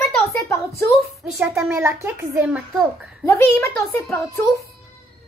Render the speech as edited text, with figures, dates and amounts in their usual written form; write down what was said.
אתה עושה פרצוף, ושאתה מלקק זה מתוק. לביא, אם אתה עושה פרצוף.